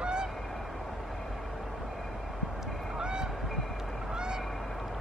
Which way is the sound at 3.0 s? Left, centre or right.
Right.